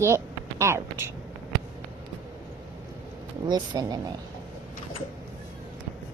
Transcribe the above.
Get out. Listen to me.